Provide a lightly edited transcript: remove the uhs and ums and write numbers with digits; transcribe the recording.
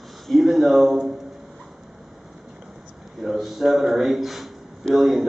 Even though, $7 or $8 billion.